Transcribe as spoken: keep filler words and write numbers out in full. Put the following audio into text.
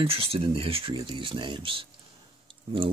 Interested in the history of these names, I'm going to